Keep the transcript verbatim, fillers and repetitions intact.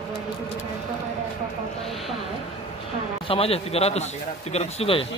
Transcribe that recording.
Sama aja tiga ratus. tiga ratus juga ya?